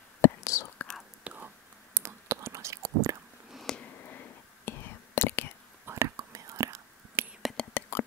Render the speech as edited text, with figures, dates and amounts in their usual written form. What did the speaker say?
Penso caldo, non sono sicura. E perché ora come ora mi vedete con